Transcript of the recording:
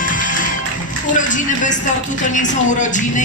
Urodziny bez tortu to nie są urodziny.